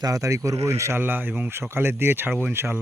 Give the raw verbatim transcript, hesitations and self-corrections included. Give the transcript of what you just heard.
তাড়াতাড়ি করবো ইনশাল্লাহ এবং সকালের দিকে ছাড়বো ইনশাল্লাহ।